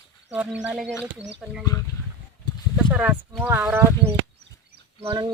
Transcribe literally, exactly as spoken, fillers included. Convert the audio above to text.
तोरणाला गेलो तुम्ही, पण मग कसं रास मग आवरावत नाही म्हणून.